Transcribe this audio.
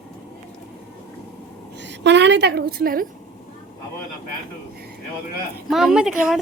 మా నాన్న అయితే అక్కడ కూర్చున్నారు. మా అమ్మ ఇక్కడ.